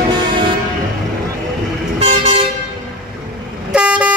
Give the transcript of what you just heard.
(no speech)